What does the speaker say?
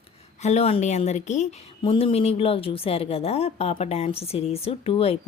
Hello అండి అందరికీ. ముందు మినీ బ్లాగ్ చూశారు కదా, పాప డ్యాన్స్ సిరీస్ 2 అయిపోయింది.